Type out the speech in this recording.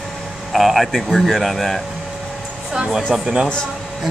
I think we're good on that. You want something else?